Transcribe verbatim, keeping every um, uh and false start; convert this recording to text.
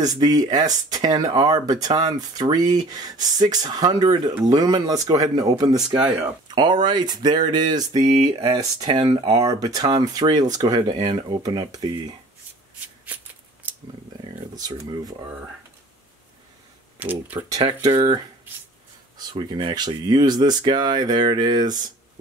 Is the S ten R Baton three six hundred lumen. Let's go ahead and open this guy up. All right, there it is, the S ten R Baton three. Let's go ahead and open up the, there, let's remove our little protector so we can actually use this guy. There it is.